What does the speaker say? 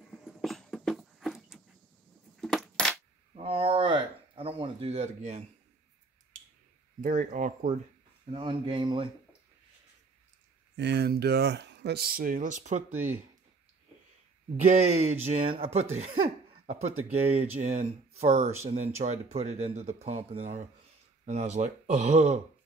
All right, I don't want to do that again. Very awkward and ungainly. And let's see, let's put the gauge in. I put the gauge in first and then tried to put it into the pump, and then I was like, oh.